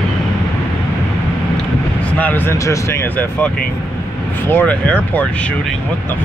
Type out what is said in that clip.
It's not as interesting as that fucking Florida airport shooting. What the